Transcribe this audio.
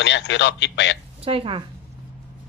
เนี้ยคือรอบที่8 ใช่ค่ะ